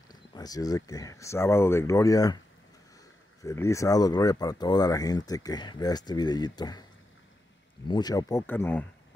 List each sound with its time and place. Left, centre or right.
0.1 s speech: centre
3.4 s speech: centre
7.9 s speech: centre